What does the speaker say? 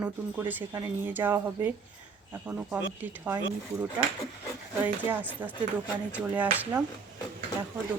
নতুন করে সেখানে নিয়ে যাওয়া হবে, এখনও কমপ্লিট হয়নি পুরোটা। তো এই যে আস্তে আস্তে দোকানে চলে আসলাম। দেখো।